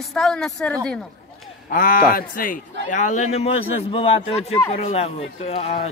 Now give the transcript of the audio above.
Стали на середину. А Так. цей, але не можна збивати оцю королеву.